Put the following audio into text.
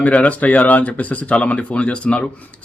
మీరు అరెస్ట్ అయ్యారా అని చెప్పేసి చాలా మంది ఫోన్ చేస్తున్నారు.